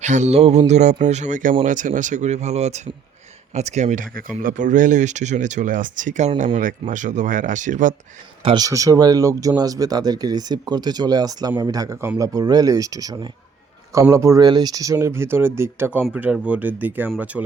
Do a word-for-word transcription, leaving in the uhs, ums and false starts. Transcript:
Hello বন্ধুরা, আপনারা সবাই কেমন আছেন? আশা করি ভালো আছেন। আজকে আমি ঢাকা কমলাপুর রেলওয়ে স্টেশনে চলে আসছি, কারণ আমার এক মাসতো ভাইয়ের আশীর্বাদ, তার শ্বশুরবাড়ির লোকজন আসবে, তাদেরকে রিসিভ করতে চলে আসলাম আমি ঢাকা কমলাপুর রেলওয়ে স্টেশনে। কমলাপুর রেলওয়ে স্টেশনের ভিতরের দিকটা কম্পিউটার বোর্ডের দিকে আমরা চলে।